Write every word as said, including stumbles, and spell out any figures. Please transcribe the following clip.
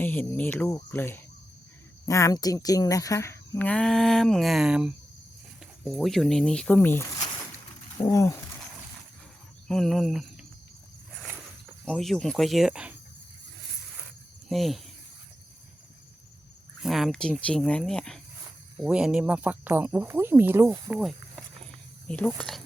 ไม่เห็นมีลูกเลย งามจริง ๆนะคะ งามงาม โอ้อยู่ในนี้ก็มี โอ้ นู่นนู่น โอ้ยุงก็เยอะ นี่ งามจริง ๆ นะเนี่ย อุ้ยอันนี้มาฟักทองอุ้ยมีลูกด้วย มีลูก